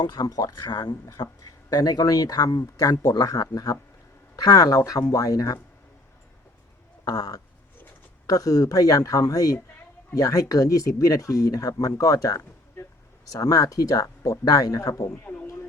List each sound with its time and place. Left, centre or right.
0.0 s speech: left
0.7 s speech: left
7.0 s a sound: left
8.3 s speech: left